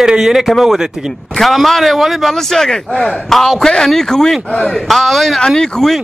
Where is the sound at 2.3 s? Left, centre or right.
Centre.